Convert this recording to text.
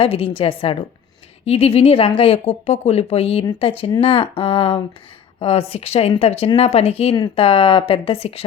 విధించేస్తాడు. ఇది విని రంగయ్య కుప్ప కూలిపోయి, ఇంత చిన్న శిక్ష, ఇంత చిన్న పనికి ఇంత పెద్ద శిక్ష.